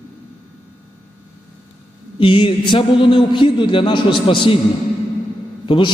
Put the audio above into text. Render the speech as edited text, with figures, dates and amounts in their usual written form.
І це було необхідно для нашого спасіння. Тому що